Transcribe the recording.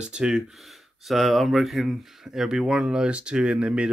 Two. So I'm reckon it'll be one of those two in the middle.